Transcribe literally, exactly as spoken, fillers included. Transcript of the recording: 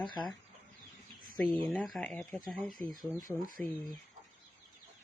นะคะ สี่นะคะ แอดก็จะให้สี่ศูนย์ศูนย์สี่